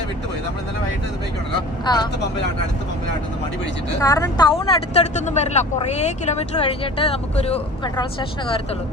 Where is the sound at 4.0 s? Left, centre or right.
Centre.